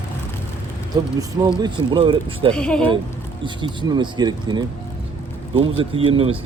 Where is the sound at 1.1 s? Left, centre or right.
Centre.